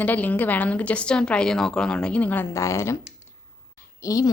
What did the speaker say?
ഇതിന്റെ ലിങ്ക് വേണം, നിങ്ങൾക്ക് ജസ്റ്റ് ഒന്ന് ട്രൈ ചെയ്ത് നോക്കണമെന്നുണ്ടെങ്കിൽ നിങ്ങൾ എന്തായാലും ഈ